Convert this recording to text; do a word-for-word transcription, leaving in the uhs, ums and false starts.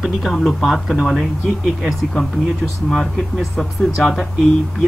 Company का हम लोग बात करने वाले हैं, ये एक ऐसी कंपनी है जो इस मार्केट में सबसे ज़्यादा ए।